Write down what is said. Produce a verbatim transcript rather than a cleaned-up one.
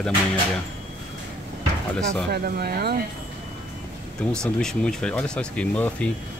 Da manhã ali, ó. Olha só. Café da manhã. Tem um sanduíche muito diferente. Olha só isso aqui, muffin.